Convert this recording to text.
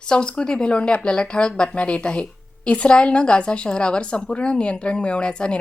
संस्कृती भेलोंडे आपल्याला ठळक बातम्या देत आहे. इस्रायलनं गाझा शहरावर संपूर्ण नियंत्रण मिळवण्याचा निर्णय.